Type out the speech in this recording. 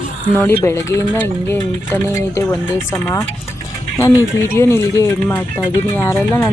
ನೋಡಿ, ಬೆಳಗ್ಗೆಯಿಂದ ಹಿಂಗೆ ಹಿಂಡ್ತಾನೇ ಇದೆ ಒಂದೇ ಸಮ. ನಾನು ಈ ವಿಡಿಯೋನ ಇಲ್ಲಿಗೆ ಎಂಡ್ ಮಾಡ್ತಾಯಿದ್ದೀನಿ. ಯಾರೆಲ್ಲ ನನ್ನ